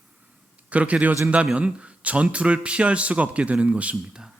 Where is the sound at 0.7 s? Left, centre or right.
Right.